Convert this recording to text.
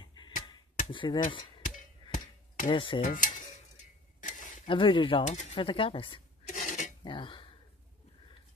You see this? This is a voodoo doll for the goddess. Yeah.